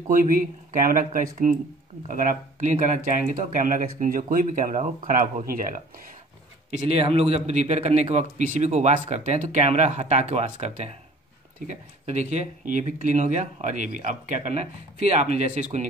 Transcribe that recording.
कोई भी कैमरा का स्क्रीन अगर आप क्लीन करना चाहेंगे तो कैमरा का स्क्रीन जो कोई भी कैमरा हो ख़राब हो ही जाएगा। इसलिए हम लोग जब रिपेयर करने के वक्त पीसीबी को वॉश करते हैं तो कैमरा हटा के वॉश करते हैं, ठीक है। तो देखिए ये भी क्लीन हो गया और ये भी। अब क्या करना है, फिर आपने जैसे इसको